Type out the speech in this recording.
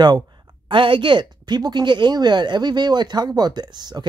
I get, people can get angry at every video I talk about this, okay?